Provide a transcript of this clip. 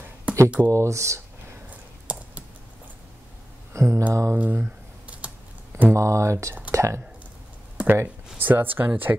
equals num mod 10, right? So that's going to take